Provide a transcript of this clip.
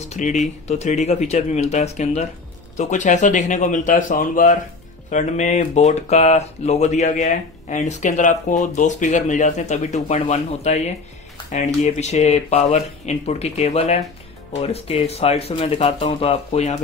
3D, तो 3D का feature भी मिलता है इसके अंदर। तो कुछ ऐसा देखने को मिलता है sound bar. Front में बोट का लोगो दिया गया है एंड इसके अंदर आपको दो स्पीकर मिल जाते हैं, तभी 2.1 होता है ये। एंड ये पीछे पावर इनपुट की केबल है और इसके साइड से मैं दिखाता हूँ तो आपको यहाँ पे।